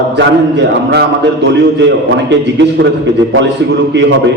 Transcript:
জানেন যে আমরা আমাদের দলীয় যে অনেকে জিজ্ঞেস করে থাকে যে পলিসিগুলো কি হবে।